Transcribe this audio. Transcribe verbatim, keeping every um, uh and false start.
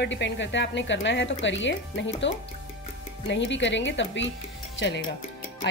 Depend करता है, आपने करना है तो करिए, नहीं तो नहीं भी करेंगे तब भी चलेगा।